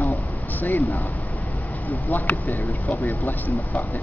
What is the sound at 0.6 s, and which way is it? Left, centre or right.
Speech, left.